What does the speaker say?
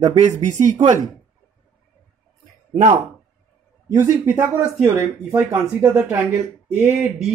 The base BC equally. Now, using Pythagoras theorem, if I consider the triangle ADBC,